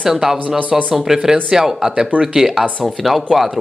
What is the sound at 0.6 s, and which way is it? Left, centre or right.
Speech, right.